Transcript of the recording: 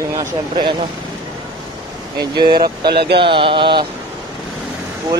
Nga syempre ano, medyo hirap talaga.